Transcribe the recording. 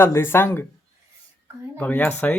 चाललंय सांग. बघ या.